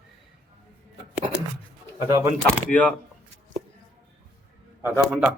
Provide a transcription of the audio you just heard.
आता आपण टाकूया. आता आपण टाक.